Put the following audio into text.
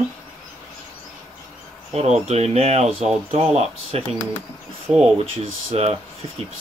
What I'll do now is I'll dial up setting 4, which is 50%